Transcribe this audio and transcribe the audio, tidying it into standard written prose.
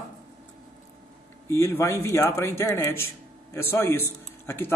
E ele vai enviar para a internet. É só isso. Aqui está.